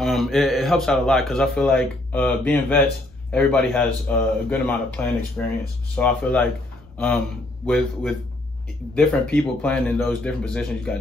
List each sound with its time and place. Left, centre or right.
0.0 s speech: centre